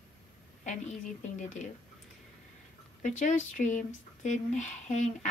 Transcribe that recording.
An easy thing to do. But Joe's dreams didn't hang.